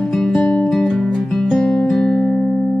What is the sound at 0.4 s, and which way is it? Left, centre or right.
Music, left.